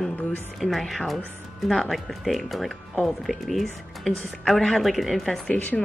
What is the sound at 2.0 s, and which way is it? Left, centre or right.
Speech, centre.